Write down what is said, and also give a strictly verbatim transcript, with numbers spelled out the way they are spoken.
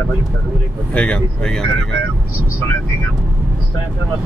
Vagyunk az úrik, Igen, igen, igen. huszonöt, igen. Szerintem.